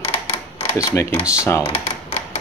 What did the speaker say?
It's making sound.